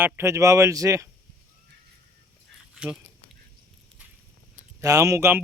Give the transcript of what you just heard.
આઠ જ વાવેલ છે. જો. આ અમુક આંબુ.